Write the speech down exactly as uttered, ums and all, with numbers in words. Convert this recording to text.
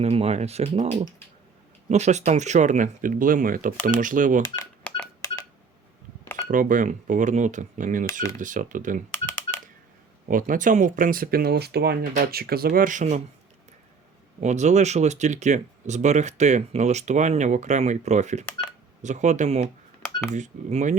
Немає сигналу. Ну, щось там в чорне підблимує, тобто, можливо, спробуємо повернути на мінус шістдесят один. От, на цьому, в принципі, налаштування датчика завершено. От, залишилось тільки зберегти налаштування в окремий профіль. Заходимо в меню.